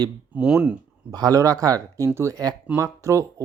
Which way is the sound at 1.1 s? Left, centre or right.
Right.